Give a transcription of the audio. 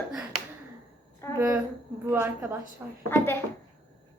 Bu arkadaşlar. Hadi.